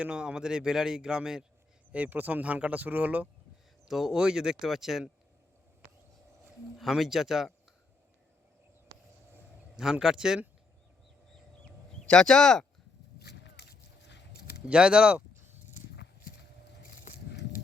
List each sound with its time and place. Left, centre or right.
0.0 s speech: centre
1.9 s speech: centre
3.8 s speech: centre
6.7 s speech: centre
9.7 s speech: centre
12.0 s speech: centre
14.7 s speech: centre
15.4 s a sound: right